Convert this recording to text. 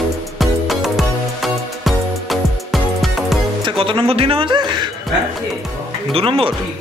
কত নম্বর দিন আমাদের? 2 নম্বর।